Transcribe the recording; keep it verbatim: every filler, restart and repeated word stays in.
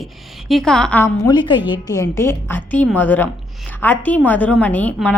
ఇక ఆ మూలిక ఏంటి అంటే అతి మధురం. అతి మధురం అని మనం.